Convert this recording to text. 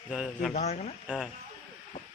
তুই দাঁড়া এখানে। হ্যাঁ।